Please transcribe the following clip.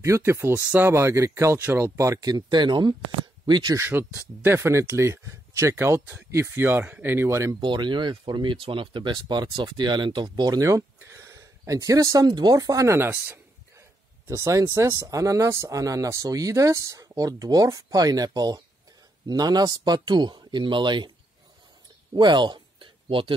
Beautiful Sabah Agricultural Park in Tenom, which you should definitely check out if you are anywhere in Borneo. For me, it's one of the best parts of the island of Borneo. And here is some dwarf ananas. The sign says Ananas ananasoides or dwarf pineapple, Nanas Batu in Malay. Well, what